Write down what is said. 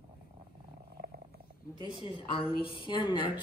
This is Alicia.